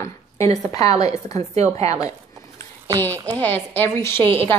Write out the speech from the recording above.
And it's a palette. It's a conceal palette. And it has every shade. It got